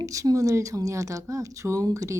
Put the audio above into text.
신문을 정리하다가 좋은 글이